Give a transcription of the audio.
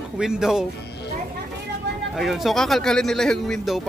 Window. Ayun. So kakalkalin nila yung window.